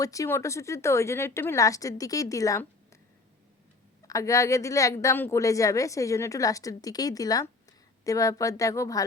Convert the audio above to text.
কচি মটরশুঁটি তো, ওই জন্য একটু আমি লাস্টের দিকেই দিলাম। আগে আগে দিলে একদম গলে যাবে, সেই জন্য একটু লাস্টের দিকেই দিলাম। দেওয়ার পর দেখো ভালো।